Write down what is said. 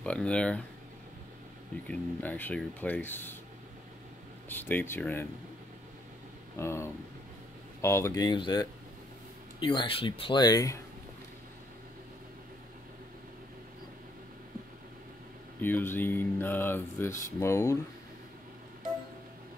Button there, you can actually replace states you're in. All the games that you actually play using this mode.